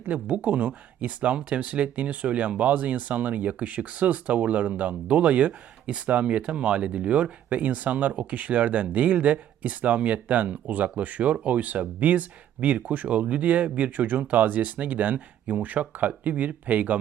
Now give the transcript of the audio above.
Bu konu İslam'ı temsil ettiğini söyleyen bazı insanların yakışıksız tavırlarından dolayı İslamiyet'e mal ediliyor ve insanlar o kişilerden değil de İslamiyet'ten uzaklaşıyor. Oysa biz bir kuş öldü diye bir çocuğun taziyesine giden yumuşak kalpli bir peygamber.